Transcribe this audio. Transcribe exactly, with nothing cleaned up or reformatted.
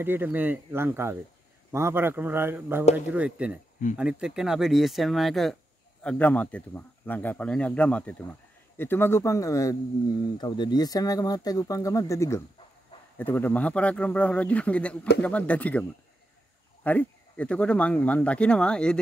හැටියට මේ ලංකාවේ මහා පරාක්‍රම බාහුව රජුරෝ එක්කෙනෙක්. අනිත් එක්කෙනා අපේ ඩී එස් සේනානායක අග්‍රාමාත්‍යතුමා. ලංකාවේ පළවෙනි අග්‍රාමාත්‍යතුමා. එතුමාගේ උපන් කවුද ඩී එස් සේනානායක මහත්තයාගේ උපන් ගමත් දැදිගම. එතකොට මහා පරාක්‍රම බාහුව රජුගේ උපන් ගමත් දැදිගම. හරි. එතකොට මං මං දකිනවා ඒ.